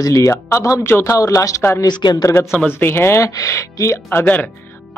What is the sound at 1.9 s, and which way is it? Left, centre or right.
Speech, left.